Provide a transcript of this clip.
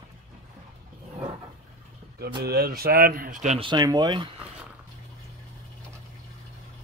Go to the other side. It's done the same way.